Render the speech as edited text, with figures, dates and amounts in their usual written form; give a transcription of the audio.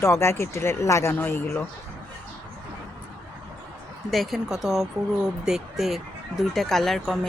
ডগা কেটে লাগানো এগুলো। দেখেন কত অপরূপ দেখতে, দুইটা কালার।